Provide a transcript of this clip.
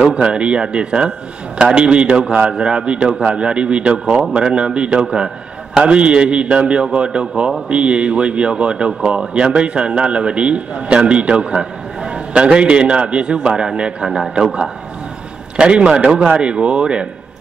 ဒုက္ခံအရိယသစ္ဆံဇာတိပိဒုက္ခဇရာပိဒုက္ခဗျာဓိပိဒုက္ခောမရဏံပိဒုက္ခံအဘိယေဟိတံပြောကောဒုက္ခောပိယေဟိဝိပြောကောဒုက္ခောယံပိစ္ဆံနလဝတိတံပိဒုက္ခံတံခိတ်တေနပြင်စုပါဒနဲ့ခန္ဓာဒုက္ခ။အဲ့ဒီမှာဒုက္ခတွေကိုတဲ့။